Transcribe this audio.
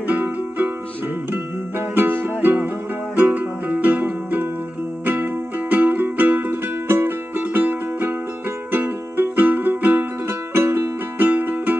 সেই দিন আইসায় আমায় পাইবা না।